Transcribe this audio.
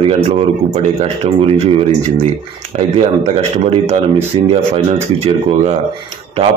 గంటల వరకు పడే కష్టం గురించి వివరించింది. అయితే అంత కష్టపడి తాను మిస్ ఇండియా ఫైనల్స్కి చేరుకోగా టాప్